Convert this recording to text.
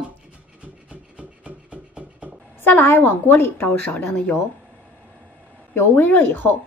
再来往锅里倒入少量的油，油微热以后，